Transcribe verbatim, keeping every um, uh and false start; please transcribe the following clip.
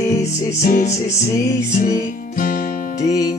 C C C C C D.